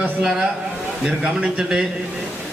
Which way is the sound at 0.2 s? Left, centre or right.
Centre.